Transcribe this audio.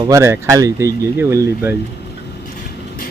ભરે ખાલી થઈ ગયો છે ઓલી બાજુ.